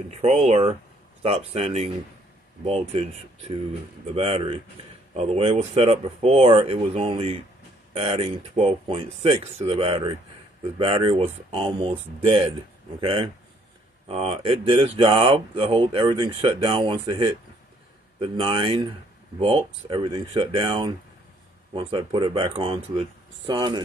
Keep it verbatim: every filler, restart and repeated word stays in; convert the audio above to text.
Controller stopped sending voltage to the battery. Uh, the way it was set up before, it was only adding twelve point six to the battery. This battery was almost dead, okay? Uh, it did its job. The whole everything shut down once it hit the nine volts. Everything shut down. Once I put it back onto the sun, it